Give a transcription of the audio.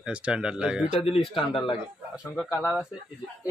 Standard লাগে। দুইটা দিলে স্ট্যান্ডার্ড লাগে। অসংখ্য কালার আছে, এই যে।